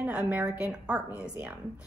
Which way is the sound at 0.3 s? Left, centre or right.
Centre.